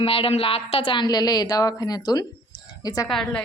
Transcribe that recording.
मॅडमला आत्ताच आणलेलं आहे दवाखान्यातून. हिचा काढलाय.